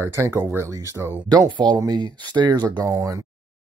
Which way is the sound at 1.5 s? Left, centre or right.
Right.